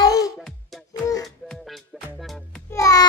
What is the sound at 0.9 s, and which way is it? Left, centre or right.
Music, left.